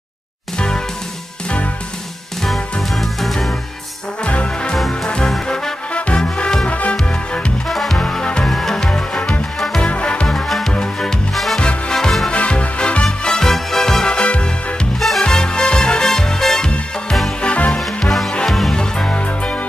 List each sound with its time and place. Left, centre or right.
0.6 s music: centre
2.4 s music: centre
4.2 s music: left
7.6 s music: centre
8.0 s music: centre
8.5 s music: centre; by 10.2 s left
10.2 s music: centre
12.3 s music: left
15.0 s music: centre
15.2 s music: centre
17.4 s music: left
17.7 s music: centre; by 19.6 s left